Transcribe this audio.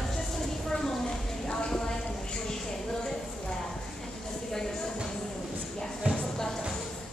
It's just going to be for a moment, maybe out of the line, and then stay a little bit flatter. Just because there's something new. Yes, right foot left arm.